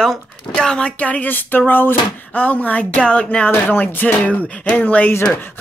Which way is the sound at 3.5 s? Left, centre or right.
Left.